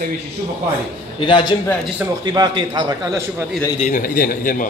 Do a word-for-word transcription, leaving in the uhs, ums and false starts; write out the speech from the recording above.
يسوي شيء. شوف اخواني، إذا جنب جسم أختي باقي يتحرك، أنا أشوف ايده ايده ايدينا ايدينا.